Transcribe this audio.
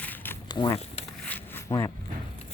แวบ แวบ